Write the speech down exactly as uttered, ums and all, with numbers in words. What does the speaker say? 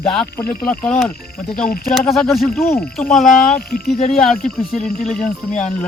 डाग पडले तुला कळल, पण त्याचा उपचार कसा करशील तू? तुम्हाला किती जरी आर्टिफिशियल इंटेलिजन्स तुम्ही आणलं.